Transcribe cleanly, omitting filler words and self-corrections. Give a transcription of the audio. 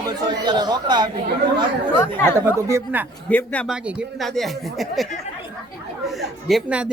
200 અત્યારે રોકડા આપી દો. હા, તો તું ગિફ્ટ ના બાકી, ગિફ્ટ ના દે, ગિફ્ટ ના દે.